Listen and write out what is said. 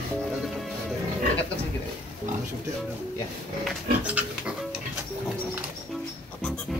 Dekatkan sedikit. Ya.